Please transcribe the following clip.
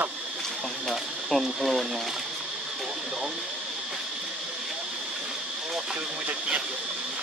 ខ្ញុំដាក់ខ្លួនខ្លួនមក។ អូជើងមួយទៅទៀត។